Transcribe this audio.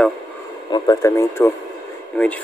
Um apartamento em um edifício.